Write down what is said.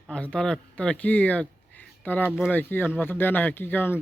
আচ্ছা, তারা তারা কি তারা বলে কি ভাতা দেয় না, কি কারণ?